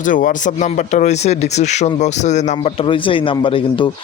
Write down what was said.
যে হোয়াটসঅ্যাপ নাম্বারটা রয়েছে, ডিসক্রিপশন বক্সে যে নাম্বারটা রয়েছে, এই নাম্বারে কিন্তু।